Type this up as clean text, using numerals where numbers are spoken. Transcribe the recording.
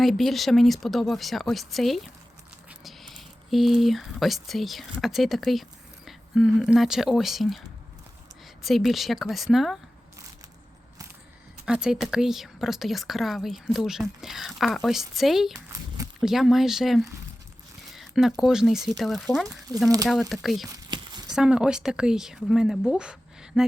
Найбільше мені сподобався ось цей і ось цей. А цей такий, наче осінь. Цей більш як весна, а цей такий просто яскравий дуже. А ось цей я майже на кожний свій телефон замовляла такий. Саме ось такий в мене був.